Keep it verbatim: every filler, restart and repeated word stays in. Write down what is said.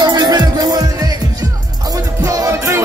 Always been a great one. I went to plug three.